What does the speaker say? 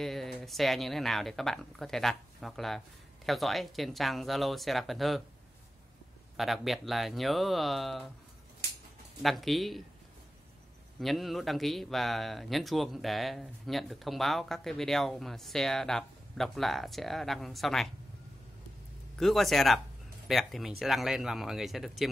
Xe như thế nào thì các bạn có thể đặt hoặc là theo dõi trên trang Zalo xe đạp Cần Thơ. Và đặc biệt là nhớ đăng ký, nhấn nút đăng ký và nhấn chuông để nhận được thông báo các cái video mà xe đạp độc lạ sẽ đăng sau này. Cứ có xe đạp đẹp thì mình sẽ đăng lên và mọi người sẽ được chiêm.